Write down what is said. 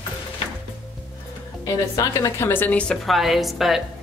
And it's not gonna come as any surprise, but